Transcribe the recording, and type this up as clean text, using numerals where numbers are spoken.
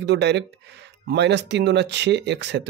दो डायरेक्ट, -3 दूना 6 एक्स है। तो।